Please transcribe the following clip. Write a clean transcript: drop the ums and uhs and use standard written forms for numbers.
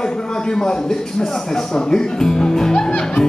When I do my litmus test on you.